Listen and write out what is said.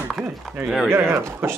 You're good. There you go. You got to push.